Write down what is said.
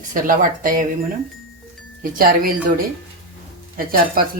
मिक्सरला वाटता यावी म्हणून हे 4 वेलदोडे, ह्या 4-5.